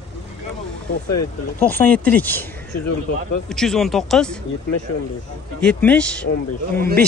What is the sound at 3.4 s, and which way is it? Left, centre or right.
Speech, centre.